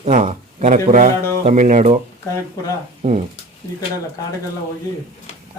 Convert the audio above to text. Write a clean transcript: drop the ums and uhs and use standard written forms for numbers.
ಕನಕಪುರ, ತಮಿಳ್ನಾಡು. ಕನಕಪುರ. ಈ ಕಡೆ ಎಲ್ಲ ಕಾಡಿಗೆಲ್ಲ ಹೋಗಿ.